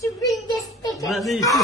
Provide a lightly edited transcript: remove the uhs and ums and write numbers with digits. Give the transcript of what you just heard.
To bring this ticket.